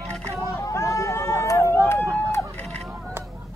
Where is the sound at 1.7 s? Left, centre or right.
Left.